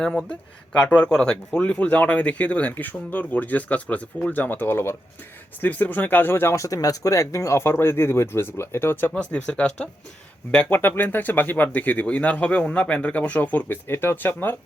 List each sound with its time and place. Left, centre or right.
0.0 s speech: centre; by 6.6 s left
6.6 s speech: left
9.1 s speech: centre